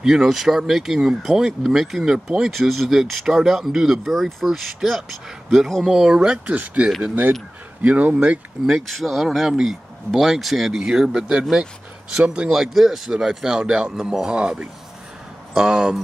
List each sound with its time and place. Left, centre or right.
0.0 s speech: centre
2.1 s speech: centre
2.5 s speech: centre
6.4 s speech: right
8.6 s speech: centre